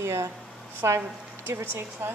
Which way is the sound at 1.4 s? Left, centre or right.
Right.